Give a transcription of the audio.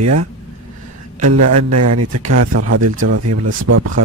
إلا أن يعني تكاثر هذه الجراثيم لأسباب.